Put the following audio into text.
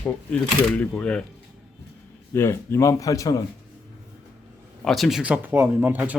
이렇게 열리고, 예, 28,000원. 아침 식사 포함 28,000원.